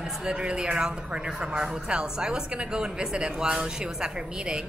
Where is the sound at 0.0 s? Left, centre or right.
Right.